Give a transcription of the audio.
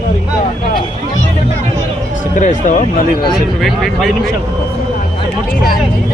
Sticker వేస్తావా మళ్ళీ? 10 నిమిషాలు.